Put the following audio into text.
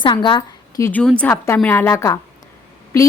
सांगा की जूनचा हप्ता मिळाला का? प्लीज.